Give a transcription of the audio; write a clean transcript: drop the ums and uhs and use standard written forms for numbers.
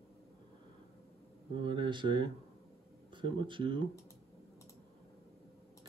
Hvad var det, jeg sagde? 25.